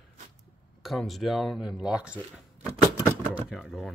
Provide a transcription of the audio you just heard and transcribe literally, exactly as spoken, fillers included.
Comes down and locks it so it can't go.